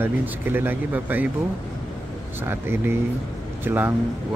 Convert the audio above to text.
Sekali lagi Bapak Ibu, saat ini jelang.